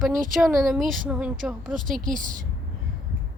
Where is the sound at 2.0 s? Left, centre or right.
Right.